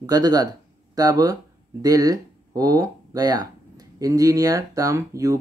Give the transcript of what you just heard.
गदगद तब दिल हो गया। इंजीनियर तम।